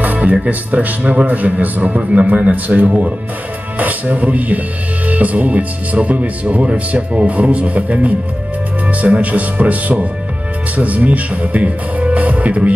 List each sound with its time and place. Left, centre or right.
0.0 s speech: right